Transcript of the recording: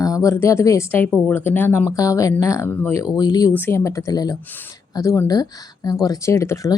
വെറുതെ അത് വേസ്റ്റായി പോവുള്ളൂ. പിന്നെ നമുക്ക് ആ എണ്ണ ഓയിൽ യൂസ് ചെയ്യാൻ പറ്റത്തില്ലല്ലോ. അതുകൊണ്ട് ഞാൻ കുറച്ചേ എടുത്തിട്ടുള്ളൂ.